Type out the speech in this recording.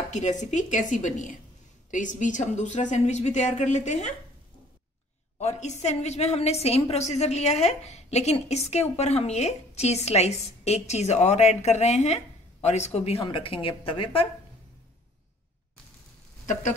आपकी रेसिपी कैसी बनी है। तो इस बीच हम दूसरा सैंडविच भी तैयार कर लेते हैं। और इस सैंडविच में हमने सेम प्रोसीजर लिया है, लेकिन इसके ऊपर हम ये चीज स्लाइस, एक चीज और ऐड कर रहे हैं और इसको भी हम रखेंगे अब तवे पर। तब तक।